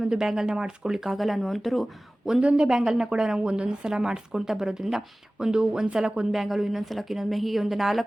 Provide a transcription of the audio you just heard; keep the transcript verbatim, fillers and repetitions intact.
ಒಂದು ಬ್ಯಾಂಗಲ್ನ ಮಾಡಿಸ್ಕೊಳ್ಳಿಕ್ಕಾಗಲ್ಲ ಅನ್ನುವಂಥವ್ರು ಒಂದೊಂದೇ ಬ್ಯಾಂಗಲ್ನ ಕೂಡ ನಾವು ಒಂದೊಂದು ಸಲ ಮಾಡಿಸ್ಕೊಳ್ತಾ ಬರೋದ್ರಿಂದ ಒಂದು ಒಂದು ಸಲಕ್ಕೆ ಒಂದು ಬ್ಯಾಂಗಲು, ಇನ್ನೊಂದು ಸಲಕ್ಕೆ ಇನ್ನೊಂದು, ಹೀಗೆ ಒಂದು ನಾಲ್ಕು.